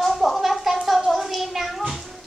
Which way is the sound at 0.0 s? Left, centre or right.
Centre.